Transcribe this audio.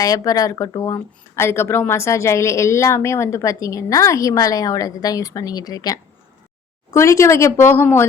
டயப்பராக இருக்கட்டும், அதுக்கப்புறம் massage oil எல்லாமே வந்து பார்த்திங்கன்னா ஹிமாலயாவோட இது தான் யூஸ் பண்ணிக்கிட்டு இருக்கேன். குளிக்க வைக்க போகும்போது.